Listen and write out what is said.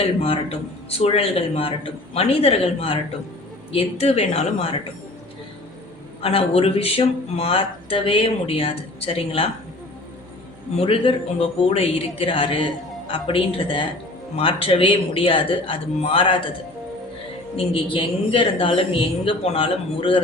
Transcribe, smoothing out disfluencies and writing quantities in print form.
மாறட்டும், சூழல்கள் மாறட்டும், மனிதர்கள் மாறட்டும், எது வேணாலும் மாறட்டும். ஆனால் ஒரு விஷயம் மாற்றவே முடியாது, சரிங்களா? முருகர் உங்கள் கூட இருக்கிறாரு அப்படின்றத மாற்றவே முடியாது. அது மாறாதது. நீங்கள் எங்கே இருந்தாலும் எங்கே போனாலும் முருகர்.